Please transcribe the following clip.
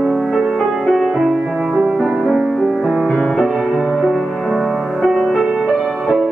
(no speech)